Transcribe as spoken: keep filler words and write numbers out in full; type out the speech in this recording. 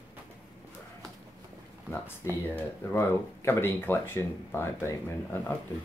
And that's the, uh, the Royal Gabardine Collection by Bateman and Ogden.